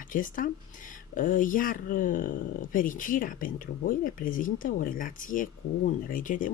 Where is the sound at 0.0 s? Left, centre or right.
Left.